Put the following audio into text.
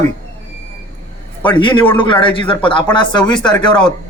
पण ही निवडणूक लढायची जर आपण आज 26 तारखेवर आहोत.